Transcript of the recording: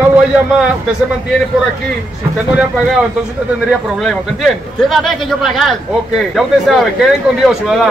La voy a llamar, usted se mantiene por aquí. Si usted no le ha pagado, entonces usted tendría problemas, ¿te entiende? Usted va a ver que yo pagar. Ok, ya usted sabe, queden con Dios, ciudadano.